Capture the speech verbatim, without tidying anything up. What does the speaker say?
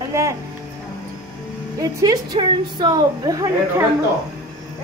And then it's his turn, so behind the camera.